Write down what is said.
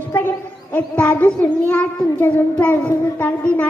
पाटील, इयत्ता दुसरी. मी आज तुमच्यासमोर प्रजासत्ताक दिना.